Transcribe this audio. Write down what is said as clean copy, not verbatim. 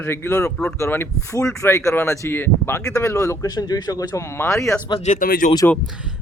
Regular upload કરવાની ફૂલ try કરવાના છીએ. બાકી તમે લોકેશન જોઈ શકો છો મારી આસપાસ જે તમે જોવો છો.